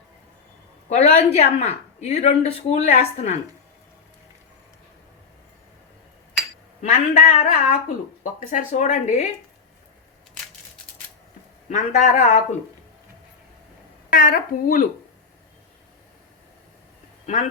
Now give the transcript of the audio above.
కొలోంజి అమ్మ, ఇది 2 స్పూన్లు వేస్తున్నాను. మందార ఆకులు ఒక్కసారి చూడండి, మందార ఆకులు, మందార పువ్వులు.